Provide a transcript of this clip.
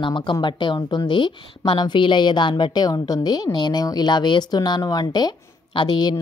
నమ్మకం బట్టే ఉంటుంది, మనం ఫీల్ అయ్యే దాన్ని బట్టే ఉంటుంది. నేను ఇలా వేస్తున్నాను అంటే అది.